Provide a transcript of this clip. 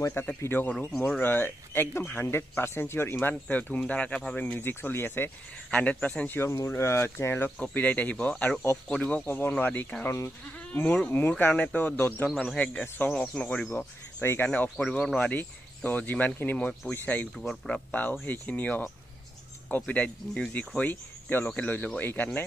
মই তাতে ভিডিঅ' কৰোঁ। মোৰ একদম 100% চিয়'ৰ, ইমান ধুম ধাৰাকাভাৱে মিউজিক চলি আছে, 100% চিয়'ৰ মোৰ চেনেলত কপিৰাইট আহিব। আৰু অফ কৰিব ক'ব নোৱাৰি, কাৰণ মোৰ কাৰণেতো 10জন মানুহে ছং অফ নকৰিব, তো সেইকাৰণে অফ কৰিব নোৱাৰি। তো যিমানখিনি মই পইচা ইউটিউবৰ পৰা পাওঁ, সেইখিনিও কপিৰাইট মিউজিক হৈ তেওঁলোকে লৈ ল'ব, এইকাৰণে।